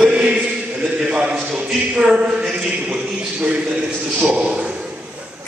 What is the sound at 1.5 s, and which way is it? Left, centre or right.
A man's voice, centre.